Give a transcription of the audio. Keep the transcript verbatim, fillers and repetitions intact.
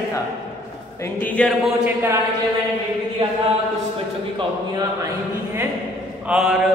था। इंटीजर को चेक कराने के लिए मैंने डेट भी दिया था, कुछ बच्चों की कॉपियां आई भी हैं और।